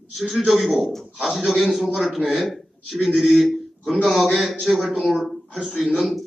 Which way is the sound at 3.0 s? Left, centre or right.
Centre.